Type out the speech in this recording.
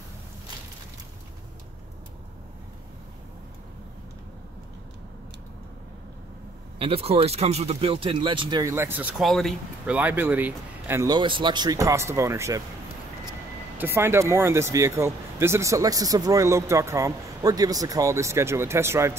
And of course, comes with the built-in legendary Lexus quality, reliability, and lowest luxury cost of ownership. To find out more on this vehicle, visit us at lexusofroyaloak.com or give us a call to schedule a test drive.